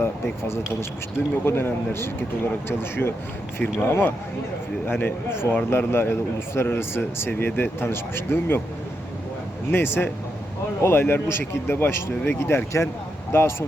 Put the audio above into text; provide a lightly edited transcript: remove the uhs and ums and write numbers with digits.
Pek fazla tanışmışlığım yok. O dönemler şirket olarak çalışıyor firma ama hani fuarlarla ya da uluslararası seviyede tanışmışlığım yok. Neyse, olaylar bu şekilde başlıyor ve giderken daha sonra.